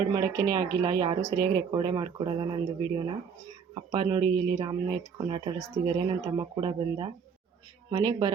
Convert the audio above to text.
ಮಾಡೋಕ್ಕೇ ಆಗಿಲ್ಲ, ಯಾರೂ ಸರಿಯಾಗಿ ರೆಕಾರ್ಡೇ ಮಾಡಿಕೊಡಲ್ಲ ನಂದು ವೀಡಿಯೋನ. ಅಪ್ಪ ನೋಡಿ ಇಲ್ಲಿ ರಾಮನ ಎತ್ಕೊಂಡು ಆಟ ಆಡಿಸ್ತಿದ್ದಾರೆ. ನನ್ನ ತಮ್ಮ ಕೂಡ ಬಂದ ಮನೆಗೆ.